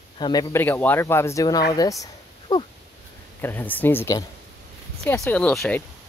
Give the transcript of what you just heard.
Everybody got watered while I was doing all of this. Whew. Got another sneeze again. See, I still got a little shade.